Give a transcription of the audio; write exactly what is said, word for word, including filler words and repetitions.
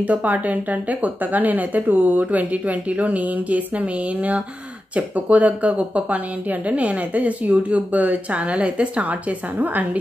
దీంతో పాటు ఏంటంటే కొత్తగా నేనైతే టూ ట్వంటీ ట్వంటీలో నేను చేసిన మెయిన్ చెప్పుకోదగ్గ గొప్ప పని ఏంటి అంటే నేనైతే just YouTube channel అయితే స్టార్ట్ చేశాను. అండ్.